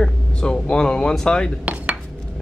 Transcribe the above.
So one on one side.